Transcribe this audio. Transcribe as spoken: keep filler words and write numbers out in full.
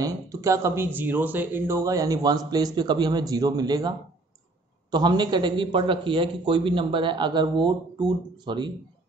तो क्या कभी जीरो से एंड होगा, यानी वंस प्लेस पे कभी हमें जीरो मिलेगा? तो हमने कैटेगरी पढ़ रखी है कि कोई भी नंबर है अगर वो टू सॉरी।